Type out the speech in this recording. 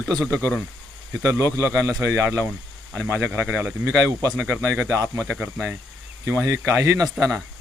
उलटं सुलटं करून इथं लोकांना सगळे याड लावून आणि माझ्या घराकडे आलं. मी काय उपासना करत नाही का ते आत्महत्या करत नाही किंवा हे काही नसताना.